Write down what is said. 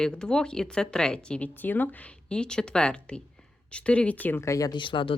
Двох, і це третій відтінок, і четвертий. Чотири відтінка я дійшла до.